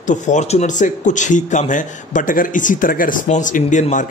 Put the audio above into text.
तो फॉर्च्यूनर से कुछ ही कम है। बट अगर इसी तरह का response Indian market